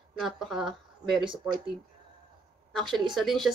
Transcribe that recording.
Napaka very supportive. Actually, isa din siya.